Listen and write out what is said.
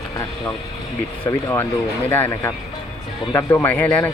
อ่ะลองบิดสวิตช์ on ดูไม่ได้นะครับ ผมทำตัวใหม่ให้แล้วนะ